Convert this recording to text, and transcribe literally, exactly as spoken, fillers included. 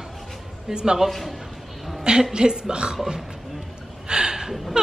Laisse ma robe. Laisse ma robe.